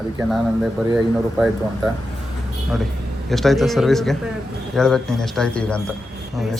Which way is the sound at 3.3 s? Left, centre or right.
Centre.